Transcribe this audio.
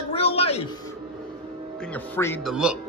Real life. Being afraid to look.